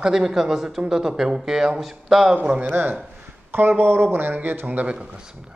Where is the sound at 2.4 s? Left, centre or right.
Right.